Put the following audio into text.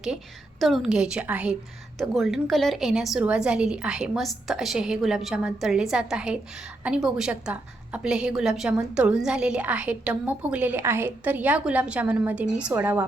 तळून घ्यायचे आहेत. तर गोल्डन कलर येण्यास सुरुवात झालेली आहे. मस्त असे हे गुलाबजामुन तळले जात आहेत आणि बघू शकता आपले हे गुलाबजामुन तळून झालेले आहेत, टम्म फुगलेले आहेत. तर या गुलाबजामुनमध्ये मी सोडा.